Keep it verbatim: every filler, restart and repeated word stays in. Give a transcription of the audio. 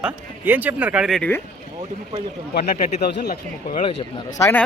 ఏం చెప్తున్నారు కాడి రేట్ ఇవి? ఒకటి ముప్పై చెప్పాను. One lock thirty thousand, లక్ష ముప్పై వేలకు చెప్తున్నారు. సాగిన.